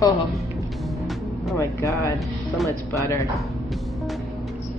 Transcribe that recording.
Oh my God, so much butter.